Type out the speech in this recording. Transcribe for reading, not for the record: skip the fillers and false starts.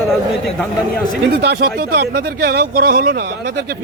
রাজনৈতিক ধান্দা নিয়ে আসেনি। কিন্তু তা সত্ত্বেও তো আপনাদেরকে অ্যালাউ করা হলো না, আপনাদেরকে।